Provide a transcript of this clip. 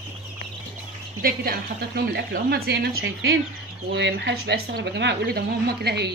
ده كده أنا حطيت لهم الأكل اهم زي ما أنتم شايفين، ومحدش بقى يستغرب يا جماعة يقول لي ده هم كده.